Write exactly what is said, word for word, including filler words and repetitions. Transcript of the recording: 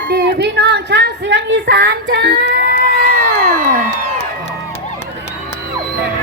ดีพี่น้องชาวเสียงอีสานจ้า